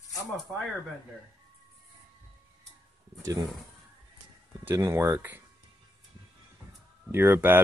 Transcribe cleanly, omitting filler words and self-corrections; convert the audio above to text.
I'm a firebender. Didn't work. You're a bad